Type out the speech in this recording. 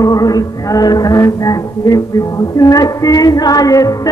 Когда светлый путь начинается.